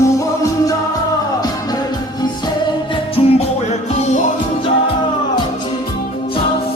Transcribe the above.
구원자, 중보의 구원자.